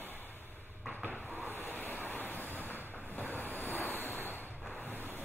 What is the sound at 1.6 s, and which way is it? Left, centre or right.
Waves, left.